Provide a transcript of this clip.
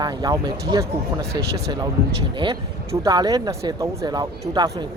ရင်ရောင်းမယ်။ DS ကို80 80လောက်လိုချင်တယ်ဂျိုတာလည်း20 30လောက်ဂျိုတာဆိုရင်။